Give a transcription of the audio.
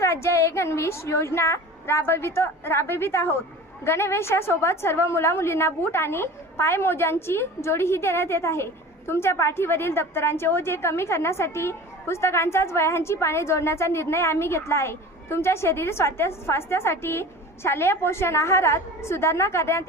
राज्य एक गणवेश योजना राबवित आहोत. गणवेशासोबत सर्व मुलामुलींना बूट आणि पायमोजांची जोडीही देण्यात येत आहे. तुमच्या पाठीवरील दप्तरांचे ओझे कमी करण्यासाठी पुस्तकांच्याच वह्यांची पाने जोडण्याचा निर्णय आम्ही घेतला आहे. तुमच्या शरीर स्वास्थ्यासाठी शालेय पोषण आहारात सुधारणा करण्यात.